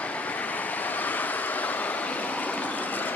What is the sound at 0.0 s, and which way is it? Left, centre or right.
Vehicle, left.